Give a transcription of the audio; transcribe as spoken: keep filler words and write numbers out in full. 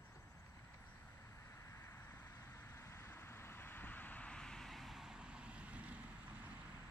(no speech)